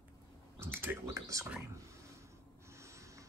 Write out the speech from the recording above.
Let's take a look at the screen.